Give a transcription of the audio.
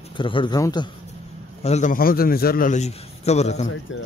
کرکټ ګراوند ته. دلته مخامخ د نظر لالاجي قبر ده که نه.